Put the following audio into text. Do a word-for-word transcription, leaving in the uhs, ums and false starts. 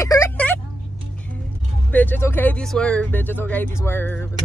Bitch, it's okay if you swerve. Bitch, it's okay if you swerve.